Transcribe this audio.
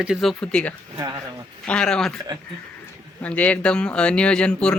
त्याची झोप होती का? आरामात. म्हणजे एकदम नियोजन पूर्ण.